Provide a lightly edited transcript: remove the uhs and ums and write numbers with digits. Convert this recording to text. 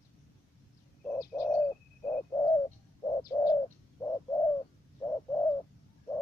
(no speech)